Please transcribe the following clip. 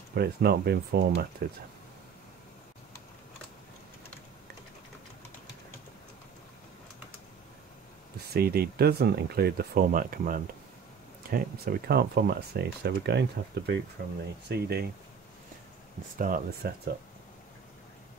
But it's not been formatted. The CD doesn't include the format command. Okay, so we can't format a CD, so we're going to have to boot from the CD and start the setup.